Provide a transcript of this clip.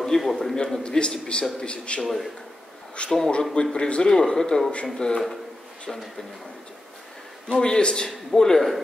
Погибло примерно 250 тысяч человек. Что может быть при взрывах, это, в общем-то, сами понимаете. Ну, есть более